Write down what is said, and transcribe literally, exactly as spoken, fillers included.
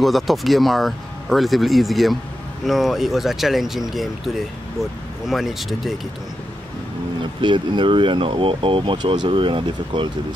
It was a tough game or a relatively easy game? No, it was a challenging game today, but we managed to take it home. Mm, played in the rain. How, how much was the rain a difficulty this?